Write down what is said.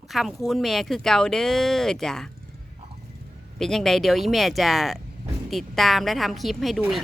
ค้ำคูณแม่คือเก่าเด้อจ้ะ เป็นจั่งใดเดี๋ยวอีแม่จะติดตามและทำคลิปให้ดูอีก